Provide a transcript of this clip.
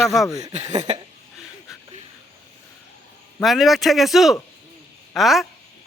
হবে। Money bag থেকে গেছু? হ্যাঁ।